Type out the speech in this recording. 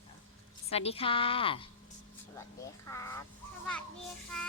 สวัสดีค่ะ สวัสดีครับ สวัสดีค่ะ